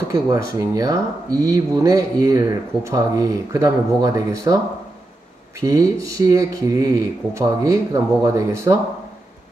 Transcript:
어떻게 구할 수 있냐? 2분의 1 곱하기 그 다음에 뭐가 되겠어? B, C의 길이 곱하기 그 다음 뭐가 되겠어?